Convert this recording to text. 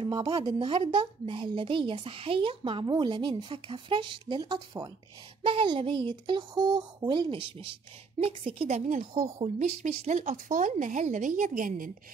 مع بعض النهاردة مهلبية صحية معمولة من فاكهة fresh للأطفال، مهلبية الخوخ والمشمش، mix كده من الخوخ والمشمش للأطفال، مهلبية تجنن.